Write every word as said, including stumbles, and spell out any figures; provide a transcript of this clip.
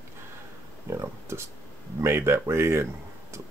You know, just made that way, and